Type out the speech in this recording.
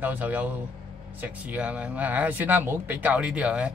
教授有碩士嘅係咪？唉，算啦，唔好比較呢啲係咪？